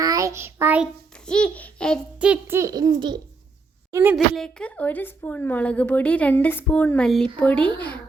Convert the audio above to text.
വഴറ്റി എടുത്തിട്ടുണ്ട്. ഇനി ഇതിലേക്ക് 1 സ്പൂൺ മുളക് പൊടി, 2 സ്പൂൺ മല്ലിപ്പൊടി,